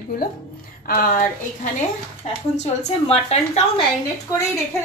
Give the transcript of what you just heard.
এগুলো। আর এখানে এখন চলছে মাটনটাও ম্যারিনেট করেই রেখে।